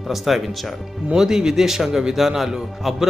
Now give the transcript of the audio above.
ప్రస్తావించారు. మోదీ విదేశాంగ విధానాలు అభ్ర